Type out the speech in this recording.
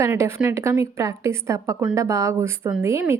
కానీ డెఫినెట్గా మీకు ప్రాక్టీస్ తప్పకుండా బాగా వస్తుంది. మీకు.